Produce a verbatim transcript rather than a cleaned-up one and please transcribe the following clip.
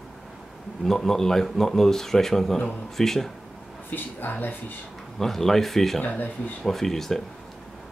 Not not live, not those fresh ones ah. No, no. Fish eh? Fish ah, live fish. Huh? Live fish ah? Yeah, live fish. What fish is that?